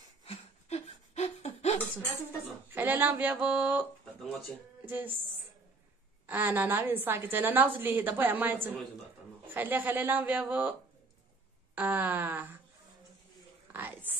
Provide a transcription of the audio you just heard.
Khaile lang ve vo. Yes. Na na vin sa kichai na nau li hi ta boi amai chu. Khaile, khaile lang ve vo. Ai.